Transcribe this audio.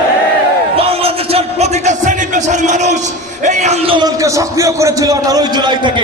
বাংলাদেশের প্রতিটা শ্রেণী পেশার মানুষ এই আন্দোলনকে সক্রিয় করেছিল 18 জুলাই থেকে।